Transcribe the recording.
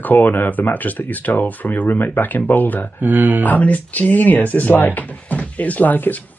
Corner of the mattress that you stole from your roommate back in Boulder. I mean, it's genius. It's like it's.